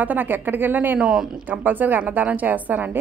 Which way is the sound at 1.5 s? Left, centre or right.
Right.